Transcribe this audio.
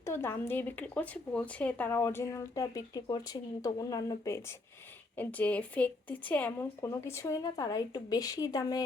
দাম দিয়ে বিক্রি করছে, বলছে তারা অরিজিনালটা বিক্রি করছে, কিন্তু অন্যান্য পেজ যে ফেক দিচ্ছে এমন কোনো কিছুই না, তারা একটু বেশি দামে।